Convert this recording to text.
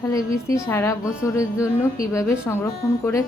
কাঁঠালের বিচি সারা বছরের জন্য কিভাবে সংরক্ষণ করে।